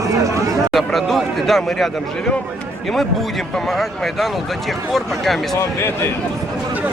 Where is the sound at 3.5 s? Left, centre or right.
Centre.